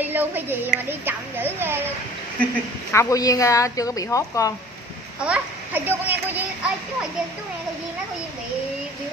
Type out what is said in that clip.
Đi luôn hay gì mà đi chậm dữ ghê luôn. Không, cô Duyên chưa có bị hốt con. Ủa, hồi chưa con nghe cô Duyên ơi, chú hồi chưa chú nghe cô Duyên nói cô Duyên bị.